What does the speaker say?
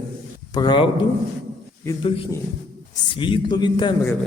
Правду від брехні, світло від темряви.